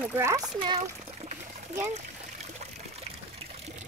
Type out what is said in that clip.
The grass now. Again.